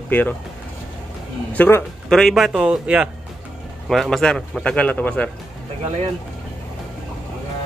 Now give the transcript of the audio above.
Pero siguro, pero iba to, yeah. Master, matagal na to, master. Tagal na yan. Mga